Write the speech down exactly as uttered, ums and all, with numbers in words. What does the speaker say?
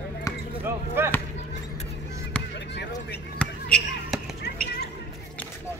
Go, back.